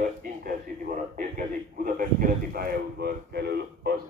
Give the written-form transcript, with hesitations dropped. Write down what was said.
Intercity vonat érkezik Budapest keleti pályaudvar felől az.